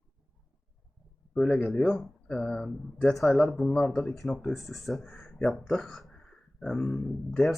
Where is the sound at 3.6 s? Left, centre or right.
Centre.